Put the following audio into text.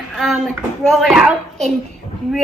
Roll it out and.